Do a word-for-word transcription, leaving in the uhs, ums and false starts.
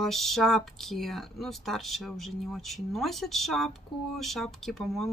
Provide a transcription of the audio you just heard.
Шапки, ну, старшие уже не очень носят шапку. Шапки, по-моему,